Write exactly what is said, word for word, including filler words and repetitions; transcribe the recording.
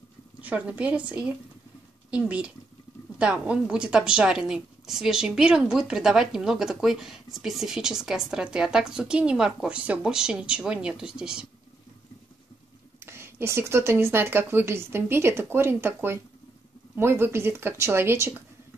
Черный перец и имбирь. Да, он будет обжаренный. Свежий имбирь, он будет придавать немного такой специфической остроты. А так цукини, морковь, все, больше ничего нету здесь. Если кто-то не знает, как выглядит имбирь, это корень такой. Мой выглядит как человечек.